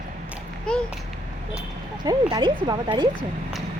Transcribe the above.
এই দাঁড়িয়েছে বাবা, দাঁড়িয়েছে।